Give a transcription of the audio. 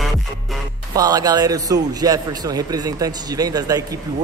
Fala galera, eu sou o Jefferson, representante de vendas da equipe.